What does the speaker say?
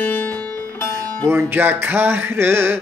Bunca kahrı.